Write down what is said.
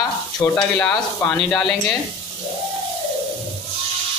छोटा गिलास पानी डालेंगे।